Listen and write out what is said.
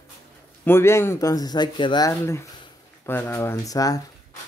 Muy bien, entonces hay que darle para avanzar.